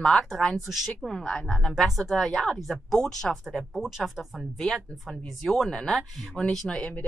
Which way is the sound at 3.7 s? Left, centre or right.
Centre.